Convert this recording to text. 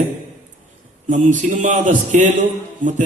ನಮ್ಮ ಸಿನಿಮಾದ ಸ್ಕೇಲು ಮತ್ತು.